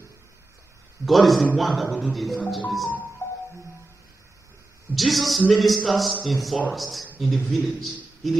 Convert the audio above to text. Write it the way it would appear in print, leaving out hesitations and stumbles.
God is the one that will do the evangelism. Jesus ministers in forest, in the village. He